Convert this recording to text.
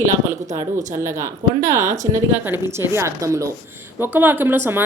ఇలా పలుకుతాడు చల్లగా. కొండ చిన్నదిగా కనిపించేది అద్దంలో. ఒక్క వాక్యంలో.